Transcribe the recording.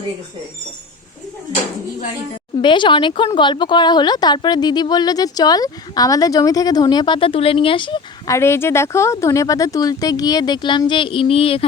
বেশ অনেকক্ষণ গল্প করা হলো, তারপরে দিদি বলল যে চল আমাদের জমি থেকে ধনিয়া পাতা তুলে নিয়ে আসি। আর এই যে দেখো ধনিয়া পাতা তুলতে গিয়ে দেখলাম যে ইনি এখানে।